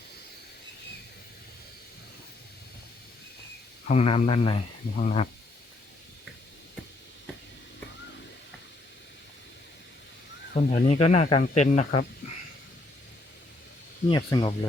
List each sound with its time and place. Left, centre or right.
3.8 s speech: left
10.5 s speech: left
14.1 s speech: centre